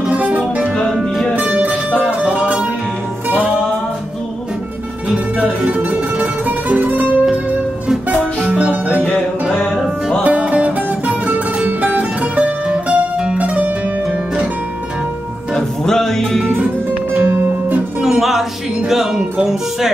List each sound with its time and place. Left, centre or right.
0.1 s music: right
5.1 s music: right
10.2 s music: right
15.5 s music: centre
16.4 s music: right
18.0 s music: centre